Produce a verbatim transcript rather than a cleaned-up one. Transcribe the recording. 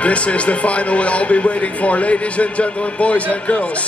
This is the final we'll all be waiting for, ladies and gentlemen, boys and girls.